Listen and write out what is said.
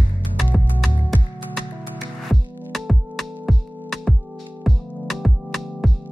(no speech)